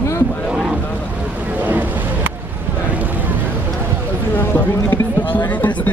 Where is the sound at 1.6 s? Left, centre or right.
Right.